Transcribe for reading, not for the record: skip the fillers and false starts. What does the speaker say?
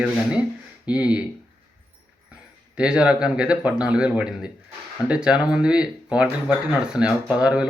లేదు కానీ ఈ తేజ రకానికి అయితే 14,000 పడింది. అంటే చాలామంది క్వాలిటీని బట్టి నడుస్తున్నాయి. అవి 16,000.